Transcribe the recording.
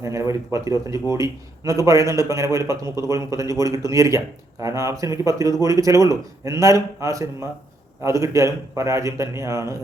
എങ്ങനെ പോയാലും 10-25 കോടി എന്നൊക്കെ പറയുന്നുണ്ട്. ഇപ്പം എങ്ങനെ പോയാലും 10-30 കോടി 35 കോടി കിട്ടുമെന്ന് വിചാരിക്കാം. കാരണം ആ സിനിമയ്ക്ക് 10-20 കോടിക്ക് ചിലവുള്ളൂ. എന്നാലും ആ സിനിമ അത് കിട്ടിയാലും പരാജയം തന്നെയാണ്.